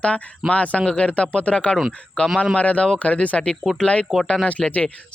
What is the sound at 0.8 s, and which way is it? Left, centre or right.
Speech, left.